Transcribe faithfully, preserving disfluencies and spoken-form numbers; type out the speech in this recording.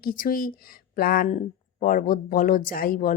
কিছুই প্ল্যান পর্বত বলো যাই বলো।